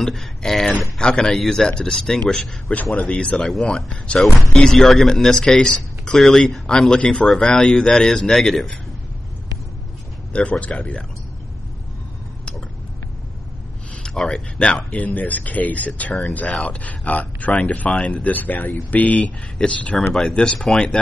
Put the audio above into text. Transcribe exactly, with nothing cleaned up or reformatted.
And how can I use that to distinguish which one of these that I want? So easy argument in this case. Clearly, I'm looking for a value that is negative. Therefore, it's gotta be that one. Okay. All right. Now, in this case, it turns out, uh, trying to find this value b, it's determined by this point. That